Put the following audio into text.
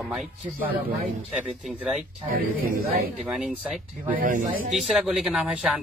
Might. Shiv Baba might. Everything right. Everything is right. Divine insight. Divine insight. तीसरा गोली का नाम है शांति।